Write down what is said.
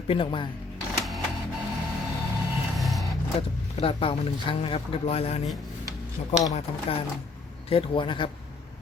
ปริ้นออกมา ก็จะกระดาษเปล่ามาหนึ่งครั้งนะครับ เรียบร้อยแล้วอันนี้ แล้วก็มาทำการ test หัวนะครับ